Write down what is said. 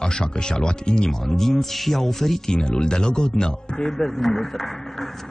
Așa că și-a luat inima în dinți și i-a oferit inelul de logodnă. Te iubesc mult de tot.